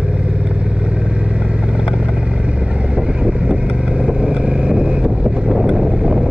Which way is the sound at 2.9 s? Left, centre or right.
Right.